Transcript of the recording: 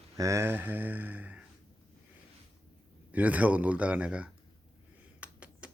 에헤. 니네들하고 놀다가 내가.